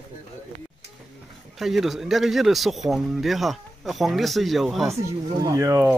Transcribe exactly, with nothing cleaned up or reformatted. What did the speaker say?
它一头是两个一头是黄的哈，黄的是油哈。是油了嘛？油。